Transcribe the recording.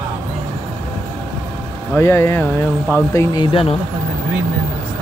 Oh yeah, yung fountain Aiden, no? Pag nag-green na.